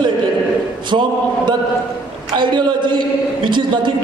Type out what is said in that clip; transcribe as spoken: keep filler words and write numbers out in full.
From the ideology which is nothing.